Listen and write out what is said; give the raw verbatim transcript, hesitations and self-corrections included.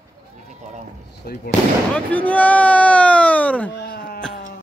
Happy New Year!